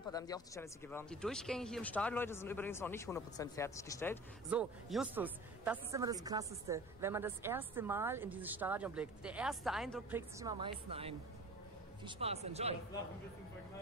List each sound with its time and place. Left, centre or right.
0.1 s speech: centre
4.5 s speech: centre
10.4 s a woman's voice: centre